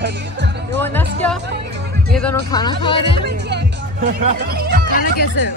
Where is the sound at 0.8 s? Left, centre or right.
Centre.